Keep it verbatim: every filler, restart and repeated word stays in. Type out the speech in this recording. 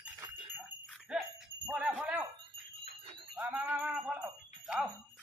เฮ้ยพอแล้วพอแล้ว มามามามาพอแล้วเอา